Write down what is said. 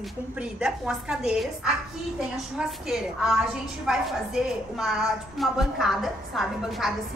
Comprida, com as cadeiras. Aqui tem a churrasqueira. A gente vai fazer uma, tipo, uma bancada, sabe? Bancada assim.